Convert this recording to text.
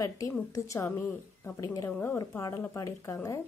பட்டி முத்துச்சாமி அப்படிங்கிறவங்க ஒரு பாடலை பாடியிருக்காங்க.